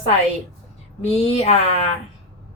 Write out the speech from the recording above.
ใส่ มี